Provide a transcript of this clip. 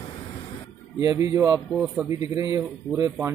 ये अभी जो आपको सभी दिख रहे हैं ये पूरे पानी।